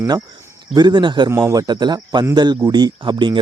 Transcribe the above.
விருதுநகர் மாவட்டத்தில் பந்தல்குடி அப்படிங்கிற